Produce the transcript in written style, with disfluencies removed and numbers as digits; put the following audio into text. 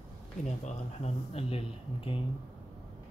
فينا بقى نحن نقلل ال gain.